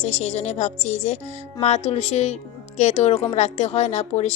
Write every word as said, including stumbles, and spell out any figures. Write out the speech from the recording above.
সেই জন্যই ভাবছি যে মা তুলসীকে তো ওরকম রাখতে হয় না, পরিষ্কার।